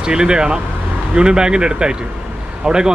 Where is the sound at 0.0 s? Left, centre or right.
Centre.